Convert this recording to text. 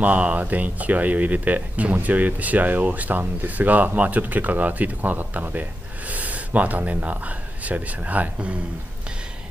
全員気合を入れて気持ちを入れて試合をしたんですが、ちょっと結果がついてこなかったので、残念な試合でしたね。はい。